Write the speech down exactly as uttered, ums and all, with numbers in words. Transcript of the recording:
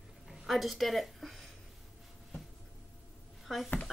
I just did it. High five.